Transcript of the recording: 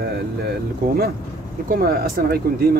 ال commun. ال commun أصلا غيكون ديما.